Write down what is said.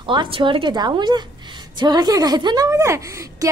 और छोड़ के जाओ मुझे, छोड़ के गए थे ना मुझे। क्या?